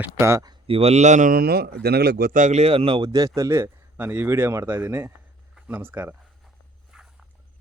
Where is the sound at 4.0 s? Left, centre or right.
Right.